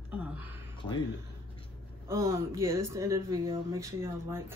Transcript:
Clean it. Yeah, that's the end of the video. Make sure y'all like,